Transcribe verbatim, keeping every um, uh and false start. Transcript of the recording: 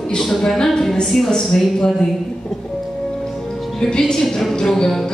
И чтобы она приносила свои плоды. Любите друг друга.